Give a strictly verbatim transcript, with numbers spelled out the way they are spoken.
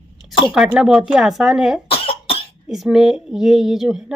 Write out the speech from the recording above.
इसको काटना बहुत ही आसान है। इसमें ये ये जो है ना।